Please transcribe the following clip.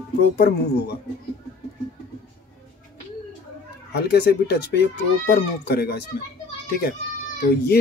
Proper move होगा, हल्के से भी टच पे ये प्रॉपर मूव करेगा इसमें, ठीक है। तो ये।